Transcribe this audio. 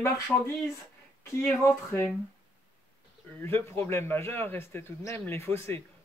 Marchandises qui y rentraient. Le problème majeur restait tout de même les fossés.